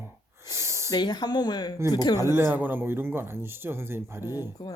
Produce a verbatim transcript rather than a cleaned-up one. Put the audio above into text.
내 한 몸을 선생님 뭐 불태우는 거지. 발레하거나 뭐 이런 건 아니시죠, 선생님 발이? 어, 그건.